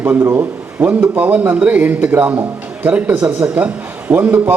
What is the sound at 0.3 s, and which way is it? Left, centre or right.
A man's voice, right.